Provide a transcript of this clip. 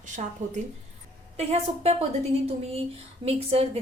Sharp होतील. तर ह्या सोप्या पद्धतीने तुम्ही मिक्सर.